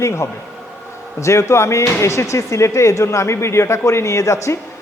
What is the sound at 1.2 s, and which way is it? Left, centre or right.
Speech, left.